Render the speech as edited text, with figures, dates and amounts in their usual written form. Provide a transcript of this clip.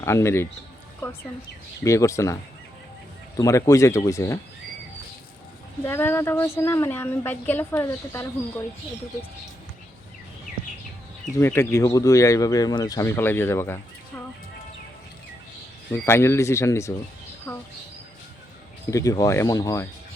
Unmarried? করছে না। বিয়ে করছে না। তোমারে কই যাইতো কইছে? হ্যাঁ। যাবার কথা কইছে না, মানে আমি বাইক গেলে পরে যাতে তারা ফোন করি, এটুকু কইছে। তুমি একটা গৃহবধূ হইয়া এইভাবে মানে স্বামী ফেলাই দিয়ে যাবা কা? হ। তুমি ফাইনাল ডিসিশন নিছো? হ। এটা কি হয়, এমন হয়?